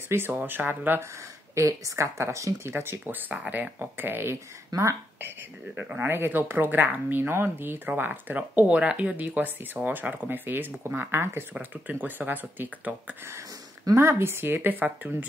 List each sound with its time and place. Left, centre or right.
0.1 s speech: right
1.5 s speech: right
2.7 s speech: right
4.7 s speech: right
5.8 s speech: right
13.9 s speech: right